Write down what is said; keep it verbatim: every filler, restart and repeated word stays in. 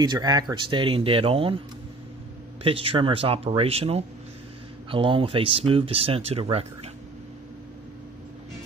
Speeds are accurate, steady, and dead on. Pitch trimmer is operational, along with a smooth descent to the record.